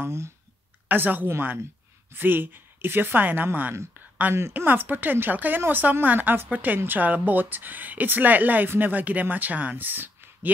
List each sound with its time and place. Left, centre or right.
0.0 s speech: right
0.8 s a woman's voice: right
4.3 s speech: right
4.6 s speech: right